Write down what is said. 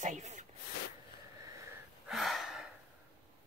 Safe.